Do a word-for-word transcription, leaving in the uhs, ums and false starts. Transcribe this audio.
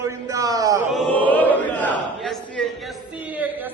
Govinda. S C. S C.